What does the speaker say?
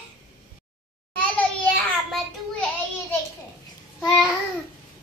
Hello, ये हमारा है, ये देखे। हाँ।